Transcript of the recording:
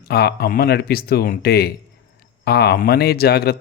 ఆ అమ్మ నడిపిస్తూ ఉంటే ఆ అమ్మనే జాగ్రత్త.